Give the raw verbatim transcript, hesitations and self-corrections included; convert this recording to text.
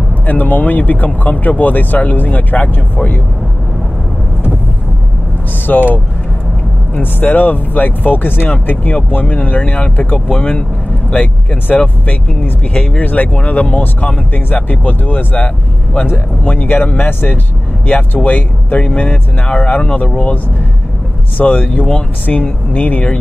And the moment you become comfortable, they start losing attraction for you. So instead of like focusing on picking up women and learning how to pick up women, like instead of faking these behaviors, like one of the most common things that people do is that when, when you get a message, you have to wait thirty minutes, an hour, I don't know the rules, so you won't seem needy or